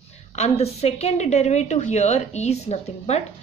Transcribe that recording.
And the second derivative here is nothing but